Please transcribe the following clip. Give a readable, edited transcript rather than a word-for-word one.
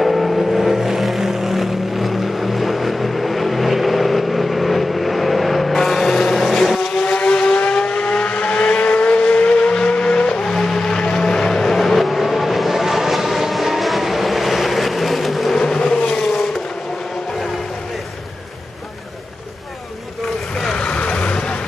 È finito lo scherzo.